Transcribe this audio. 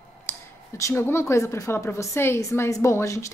Eu tinha alguma coisa pra falar pra vocês, mas, bom, a gente